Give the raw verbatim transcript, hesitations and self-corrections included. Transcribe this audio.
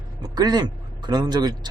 뭐 끌림 그런 흔적을.